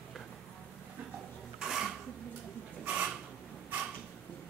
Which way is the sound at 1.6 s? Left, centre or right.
Centre.